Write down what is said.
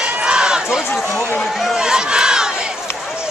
I told you to come over here.